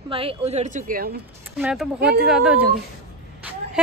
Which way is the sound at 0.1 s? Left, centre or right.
Centre.